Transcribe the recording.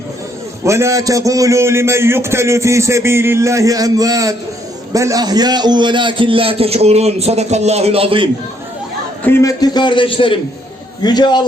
Ve la tegulu limen yuqtelu fi sebilillahi emvat bel ahya'u velakin la teş'urun. Sadakallahul azim. Kıymetli kardeşlerim, Yüce Allah.